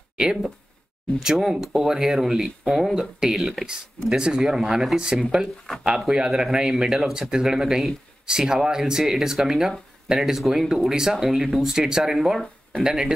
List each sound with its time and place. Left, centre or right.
0.2 s speech: centre